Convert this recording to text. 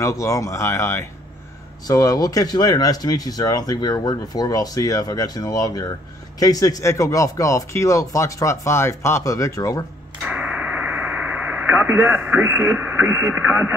Oklahoma. Hi, hi. So we'll catch you later. Nice to meet you, sir. I don't think we ever worked before, but I'll see if I got you in the log there. K6 Echo Golf Golf, Kilo Foxtrot 5, Papa Victor, over. Copy that. Appreciate the contact.